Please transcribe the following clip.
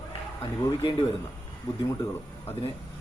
അനുഭവിക്കേണ്ടി വരുന്ന ബുദ്ധിമുട്ടുകളും അതിനെ